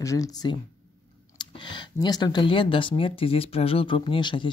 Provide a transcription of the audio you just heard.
жильцы. Несколько лет до смерти здесь прожил крупнейший